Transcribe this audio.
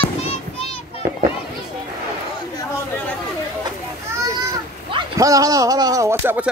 Hold on, hold on, hold on, hold on. Watch out, watch out.